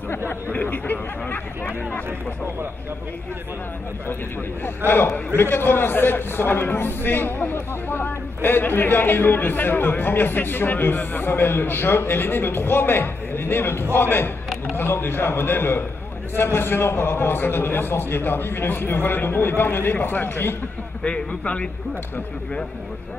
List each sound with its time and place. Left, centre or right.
0.3 s speech: left
4.6 s a man's voice: left
21.0 s a man's voice: left